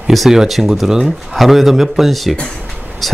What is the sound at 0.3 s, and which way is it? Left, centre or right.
Speech, centre.